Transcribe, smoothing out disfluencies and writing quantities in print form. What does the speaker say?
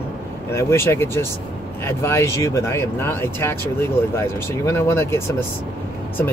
And I wish I could just advise you, but I am not a tax or legal advisor. So you're going to want to get some